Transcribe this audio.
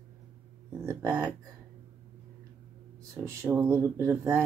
in the back. So show a little bit of that.